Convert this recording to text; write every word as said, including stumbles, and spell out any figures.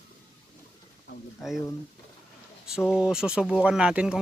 Ayun. So susubukan natin kung